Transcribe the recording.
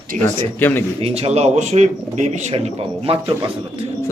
ঠিক আছে? আচ্ছা, কেমনি কি? ইনশাল্লাহ অবশ্যই বেবি স্যান্ডেল পাবো মাত্র 5000 টাকা।